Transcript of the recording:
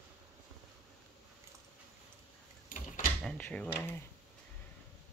Entryway.